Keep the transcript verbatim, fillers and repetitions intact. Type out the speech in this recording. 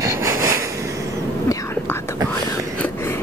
Down at the bottom.